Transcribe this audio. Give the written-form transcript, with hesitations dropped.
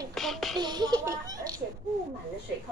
坑坑洼洼，而且布满了水坑。